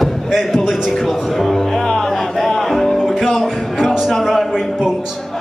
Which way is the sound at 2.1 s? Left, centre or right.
Centre.